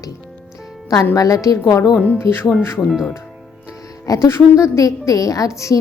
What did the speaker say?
কানবালাটির গড়ন ভীষণ সুন্দর, এত সুন্দর দেখতে। আর।